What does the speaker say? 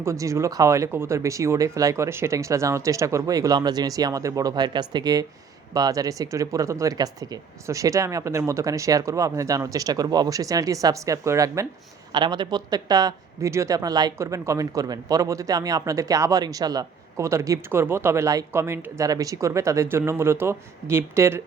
কোন জিনিসগুলো খাওয়াইলে কবুতর বেশি ওড়ে, ফ্লাই করে, সেটা ইনশাআল্লাহ জানার চেষ্টা করব। এগুলো আমরা জেনেছি আমাদের বড় ভাইয়ের কাছ থেকে বা যারা এই সেক্টরে পুরাতন তাদের কাছ থেকে। সো সেটা আমি আপনাদের মধ্যখানে শেয়ার করবো, আপনাদের জানার চেষ্টা করবো। অবশ্যই চ্যানেলটি সাবস্ক্রাইব করে রাখবেন, আর আমাদের প্রত্যেকটা ভিডিওতে আপনারা লাইক করবেন, কমেন্ট করবেন। পরবর্তীতে আমি আপনাদেরকে আবার ইনশাআল্লাহ কবুতর গিফট করব। তবে লাইক কমেন্ট যারা বেশি করবে তাদের জন্য মূলত গিফটের।